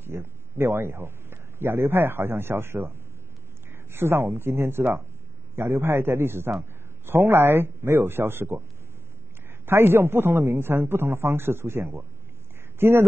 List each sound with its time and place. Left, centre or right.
0.0 s a man's voice: right
9.7 s a man's voice: right